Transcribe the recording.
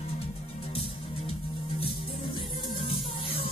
(no speech)